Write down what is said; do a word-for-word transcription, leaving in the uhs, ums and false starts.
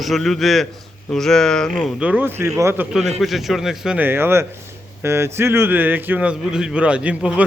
Що люди вже, ну, дорослі і багато хто не хоче чорних свиней. Але е, ці люди, які в нас будуть брати, їм по